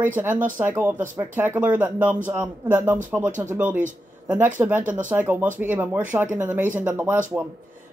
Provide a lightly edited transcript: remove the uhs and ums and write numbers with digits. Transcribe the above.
Creates an endless cycle of the spectacular that numbs public sensibilities. The next event in the cycle must be even more shocking and amazing than the last one.